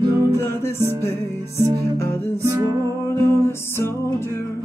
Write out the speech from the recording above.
Not at the space, I then sworn of the soldier.